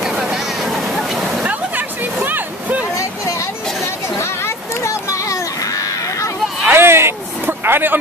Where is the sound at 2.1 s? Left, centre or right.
Right.